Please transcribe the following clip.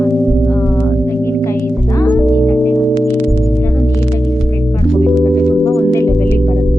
ತೆಂಗಿನಕಾಯಿ ಇದನ್ನು ಈ ತಟ್ಟೆಗೆ ಹಾಕಿ ಎಲ್ಲನೂ ನೀಟಾಗಿ ಸ್ಪ್ರೆಡ್ ಮಾಡ್ಕೋಬೇಕು. ತಟ್ಟೆ ತುಂಬ ಒಂದೇ ಲೆವೆಲಿಗೆ ಬರುತ್ತೆ.